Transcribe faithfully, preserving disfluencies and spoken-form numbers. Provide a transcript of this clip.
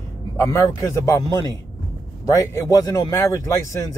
America's about money, right? It wasn't no marriage license.